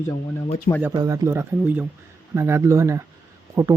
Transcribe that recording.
જાઉં અને વચમાં જ આપણે ગાદલો રાખીને સુઈ જાઉં. અને ગાદલો છે ને ખોટું.